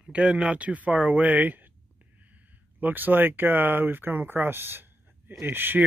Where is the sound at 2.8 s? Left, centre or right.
Right.